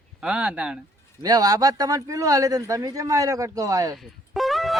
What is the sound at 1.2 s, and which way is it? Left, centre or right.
Speech, right.